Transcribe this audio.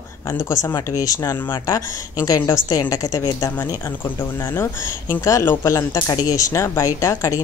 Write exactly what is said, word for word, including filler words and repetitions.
అందుకోసం అటు వేసిన అనమాట. ఇంకా ఎండ వస్తే ఎండకైతే వేద్దామని అనుకుంటూ ఉన్నాను. ఇంకా లోపలంతా కడిగేసిన, బయట కడిగి.